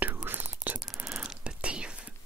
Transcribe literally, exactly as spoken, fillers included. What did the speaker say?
Toothed. The teeth.